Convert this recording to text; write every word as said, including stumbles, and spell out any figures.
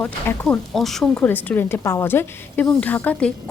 এখন অসংখ্য রেস্টুরেন্টে পাওয়া যায় এবং ঢাকাতে।